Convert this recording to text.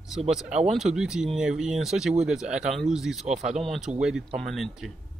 So but I want to do it in such a way that I can lose this off. I don't want to weld it permanently.